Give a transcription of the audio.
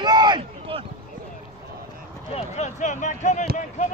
Turn, turn, man coming, man coming.